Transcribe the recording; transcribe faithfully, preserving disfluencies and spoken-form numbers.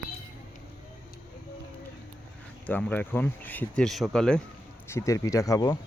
তো আমরা এখন শীতের সকালে শীতের পিঠা খাবো।